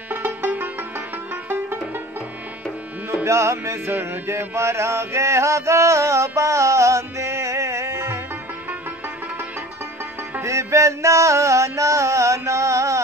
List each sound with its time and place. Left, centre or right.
0.1 s music: right
3.3 s music: right
3.9 s music: right
4.3 s a sound: right
10.4 s music: right